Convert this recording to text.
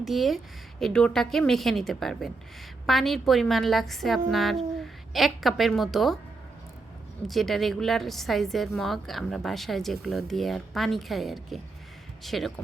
দিয়ে এই ডোটাকে মেখে নিতে পারবেন। পানির পরিমাণ লাগছে আপনার 1 কাপের মতো, যেটা রেগুলার সাইজের মগ আমরা বাসায় যেগুলো দিয়ে আর পানি খাই আর কি, সেরকম।